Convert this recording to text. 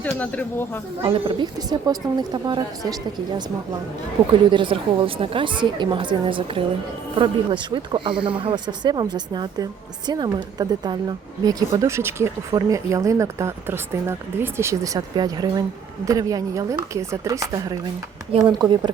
Повітряна тривога. Але пробігтися по основних товарах все ж таки я змогла. Поки люди розраховувались на касі і магазини закрили. Пробіглась швидко, але намагалася все вам засняти з цінами та детально. М'які подушечки у формі ялинок та тростинок 265 гривень. Дерев'яні ялинки за 300 гривень. Ялинкові.